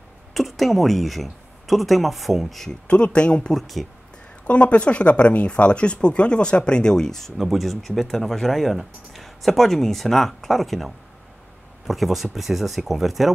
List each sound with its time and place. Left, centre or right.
0.3 s speech: centre
2.9 s speech: left
3.5 s speech: centre
4.5 s speech: left; by 10.9 s centre
11.9 s speech: centre